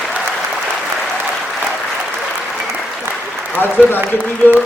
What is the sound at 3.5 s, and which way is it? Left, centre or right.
Speech, left.